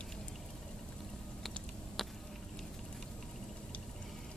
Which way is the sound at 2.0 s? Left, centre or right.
Centre.